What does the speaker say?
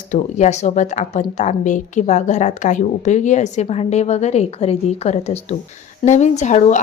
यासोबत आपण तांबे किंवा घरात काही उपयोगी असे भांडे वगैरे खरेदी करत असतो. नवीन झाडू.